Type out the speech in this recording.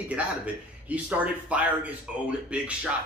Get out of it, he started firing his own big shot.